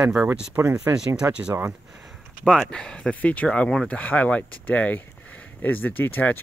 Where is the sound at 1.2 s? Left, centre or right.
Centre.